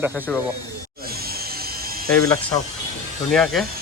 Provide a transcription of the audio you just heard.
দেখাইছোঁ ৰ'ব। এইবিলাক চাওক ধুনীয়াকৈ।